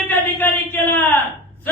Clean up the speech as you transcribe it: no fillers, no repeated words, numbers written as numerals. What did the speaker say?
त्या ठिकाणी केला.